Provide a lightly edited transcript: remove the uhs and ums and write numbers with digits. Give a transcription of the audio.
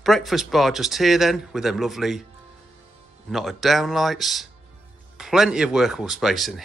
Breakfast bar just here then, with them lovely knotted downlights. Plenty of workable space in